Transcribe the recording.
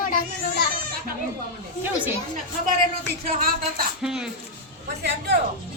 કેવું છે? ખબર નહોતી, 6 7 હતા. પછી આમ જો.